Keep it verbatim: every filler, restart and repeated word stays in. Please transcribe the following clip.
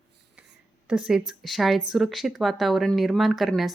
तसेच शाळेत सुरक्षित वातावरण निर्माण करण्यास.